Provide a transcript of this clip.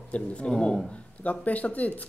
てるんですけども、合併したって。